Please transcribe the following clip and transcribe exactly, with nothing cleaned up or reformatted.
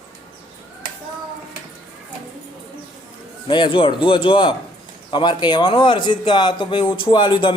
નહીં, હજુ અડધું હજુ. તમારે કહેવાનું હર્ષિત કે આ તો ભાઈ ઓછું આલ્યું તમે.